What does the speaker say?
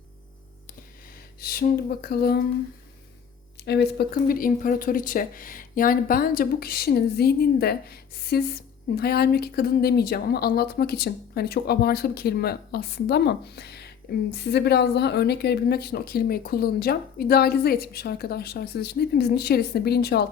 Şimdi bakalım. Evet, bakın bir imparatoriçe. Yani bence bu kişinin zihninde siz, hayalimdeki kadın demeyeceğim ama anlatmak için, hani çok abartılı bir kelime aslında ama size biraz daha örnek verebilmek için o kelimeyi kullanacağım. İdealize etmiş arkadaşlar siz için. Hepimizin içerisinde bilinçaltı.